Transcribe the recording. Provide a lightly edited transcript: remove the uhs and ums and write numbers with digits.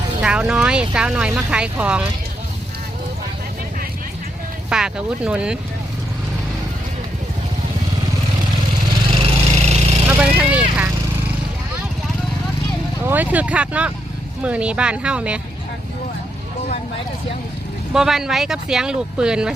สาวน้อย สาวน้อยมาขายของ ป้ากับอุดหนุน มาเบิ่งทางนี้ค่ะ โอ้ย คึกคักเนาะ มื้อนี้บ้านเฮาแหม บ่หวั่นไหวกับเสียงลูกปืน บ่หวั่นไหวกับเสียงลูกปืนว่า